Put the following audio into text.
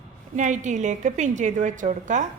നൈറ്റിയിലേക്ക് പിൻ ചെയ്ത് വെച്ച് കൊടുക്കുക.